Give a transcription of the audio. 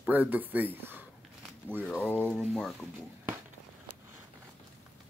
Spread the faith. We are all remarkable.